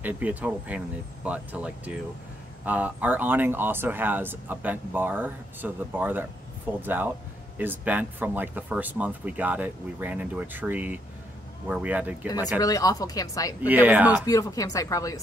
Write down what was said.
It'd be a total pain in the butt to like do. Our awning also has a bent bar, so the bar that folds out is bent from like the first month we got it. We ran into a tree where we had to get like a really awful campsite. But that was the most beautiful campsite probably.